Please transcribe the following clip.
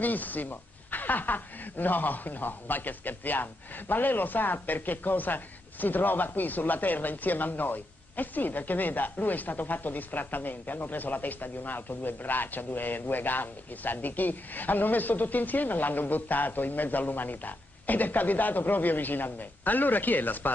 Benissimo. No, no, ma che scherziamo. Ma lei lo sa perché cosa si trova qui sulla terra insieme a noi? Eh sì, perché veda, lui è stato fatto distrattamente, hanno preso la testa di un altro, due braccia, due gambe, chissà di chi, hanno messo tutti insieme e l'hanno buttato in mezzo all'umanità. Ed è capitato proprio vicino a me. Allora chi è la spalla?